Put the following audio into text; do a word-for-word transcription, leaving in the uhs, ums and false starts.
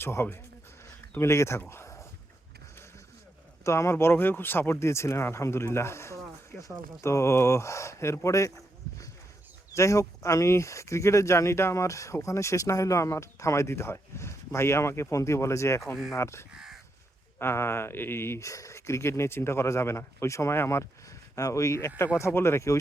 হবে, তুমি লেগে থাকো। তো আমার বড় ভাইও খুব সাপোর্ট দিয়েছিলেন আলহামদুলিল্লাহ। তো এরপরে যাই হোক, আমি ক্রিকেটের জার্নিটা আমার ওখানে শেষ না হলেও আমার থামাই দিতে হয়। ভাইয়া আমাকে ফোন দিয়ে বলে যে এখন আর এই ক্রিকেট নিয়ে চিন্তা করা যাবে না। ওই সময় আমার ওই একটা কথা বলে রাখি, ওই।